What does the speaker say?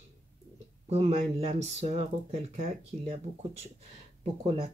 Comme un l'âme sœur ou quelqu'un qui a beaucoup, beaucoup la.